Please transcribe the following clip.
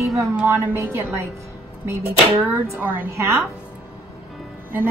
Even want to make it like maybe thirds or in half. And